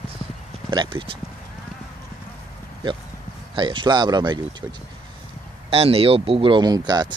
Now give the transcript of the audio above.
Repült. Jó, helyes lábra megy, úgyhogy ennél jobb ugrómunkát.